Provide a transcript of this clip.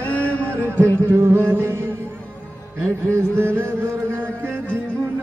ମୋର ଟେଟୁ ବାଲି, ଆଡ୍ରେସ ଦେଲେ ଦରଗାକେ ଯିମୁ।